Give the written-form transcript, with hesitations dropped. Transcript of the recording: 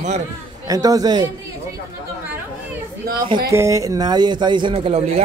Entonces, es que nadie está diciendo que lo obligaron.